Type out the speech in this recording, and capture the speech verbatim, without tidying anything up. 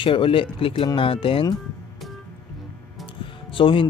Share uli, click lang natin. So, hindi